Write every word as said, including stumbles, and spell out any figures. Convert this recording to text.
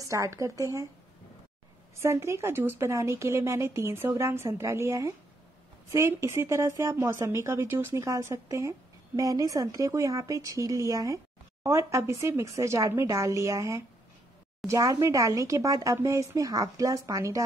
Start करते हैं। संतरे का जूस बनाने के लिए मैंने तीन सौ ग्राम संतरा लिया है। सेम इसी तरह से आप मौसमी का भी जूस निकाल सकते हैं। मैंने संतरे को यहाँ पे छील लिया है और अब इसे मिक्सर जार में डाल लिया है। जार में डालने के बाद अब मैं इसमें हाफ ग्लास पानी डाल।